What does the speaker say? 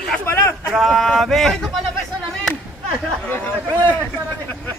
Taas pala! Grabe! Ito pala ba salamin? Grabe!